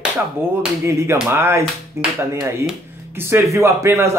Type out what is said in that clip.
Acabou, ninguém liga mais, ninguém tá nem aí. Que serviu apenas